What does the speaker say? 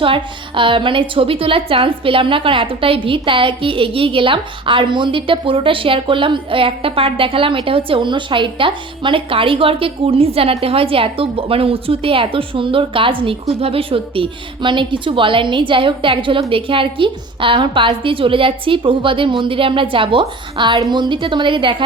আর মানে ছবি তোলার চান্স পেলাম না, কারণ এতটাই ভিড়, তাই আর কি এগিয়ে গেলাম। আর মন্দিরটা পুরোটা শেয়ার করলাম, একটা পার্ট দেখালাম, এটা হচ্ছে অন্য সাইডটা। মানে কারিগরকে কুর্নিশ জানাতে হয় যে এত মানে উঁচুতে এত সুন্দর কাজ নিখুঁতভাবে, সত্যি মানে কিছু বলার নেই। যাই হোক, তো এক ঝলক দেখে আর কি এখন পাশ দিয়ে চলে যাচ্ছি, প্রভুপাদের মন্দিরে আমরা যাব। আর মন্দিরটা তোমাদেরকে দেখা।